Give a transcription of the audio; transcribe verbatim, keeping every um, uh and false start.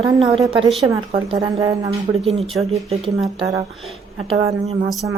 ಅವರನ್ನು ಅವರೇ ಪರೀಕ್ಷೆ ಮಾಡ್ಕೊಳ್ತಾರೆ. ಅಂದರೆ ನಮ್ಮ ಹುಡುಗಿ ನಿಜವಾಗಿ ಪ್ರೀತಿ ಮಾಡ್ತಾರಾ ಅಥವಾ ನನಗೆ ಮೋಸ.